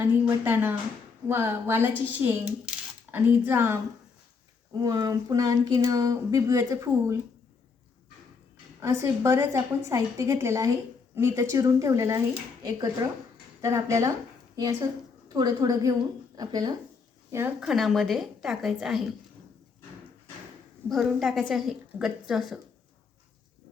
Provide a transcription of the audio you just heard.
आणि वाटाणा, वालाची शेंग आणि जांब व पुन्हा आणखीन बिबव्याचं फूल, असे बरेच आपण साहित्य घेतलेलं आहे. मी तर चिरून ठेवलेलं आहे एकत्र. तर आपल्याला हे असं थोडं थोडं घेऊन आपल्याला या खणामध्ये टाकायचं आहे, भरून टाकायचं आहे गच्च असं.